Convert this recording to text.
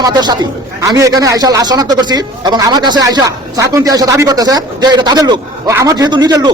জামাতের সাথী। আমি এখানে আইসা লাশ শনাক্ত করছি এবং আমার কাছে আইসা সাদপন্থী আইসা দাবি করতেছে যে এটা তাদের লোক। আমার যেহেতু নিজের লোক।